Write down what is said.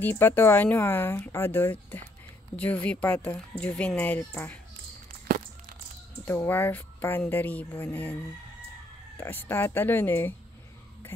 Di pa to ano ah, adult. Juvie pa to. Juvenile pa. Dwarf panda ribbon. Ayan. Taas tatalon eh.